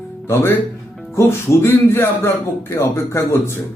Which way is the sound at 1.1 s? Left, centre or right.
Left.